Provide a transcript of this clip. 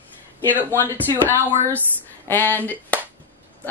Give it 1 to 2 hours, and